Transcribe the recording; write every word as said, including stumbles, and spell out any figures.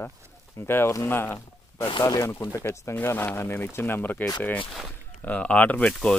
ఇంకా ఎవరన్నా పెట్టాలి అనుకుంటే ఖచ్చితంగా నా నేను ఇచ్చిన నెంబర్కి అయితే ఆర్డర్ పెట్టుకోవచ్చు.